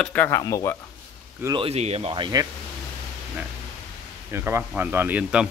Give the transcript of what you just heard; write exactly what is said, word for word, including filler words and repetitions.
Tất các hạng mục ạ, cứ lỗi gì em bảo hành hết. Đấy. Nên các bác hoàn toàn yên tâm.